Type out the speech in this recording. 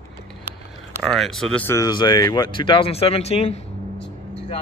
All right, so this is a, what, 2017?